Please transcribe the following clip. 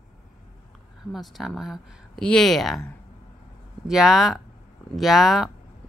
How much time I have? Yeah. Yeah. Yeah.